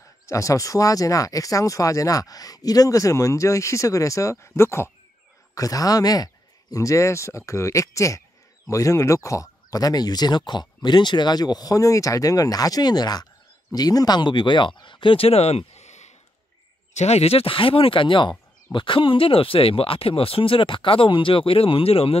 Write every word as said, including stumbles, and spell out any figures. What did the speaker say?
수화제나 액상수화제나 이런 것을 먼저 희석을 해서 넣고, 그 다음에 이제 그 액제 뭐 이런 걸 넣고, 그 다음에 유제 넣고 뭐 이런 식으로 해가지고 혼용이 잘 되는 걸 나중에 넣어라. 이제 이런 방법이고요. 그래서 저는 제가 이래저래 다 해보니까요, 뭐 큰 문제는 없어요. 뭐 앞에 뭐 순서를 바꿔도 문제가 없고 이래도 문제는 없는.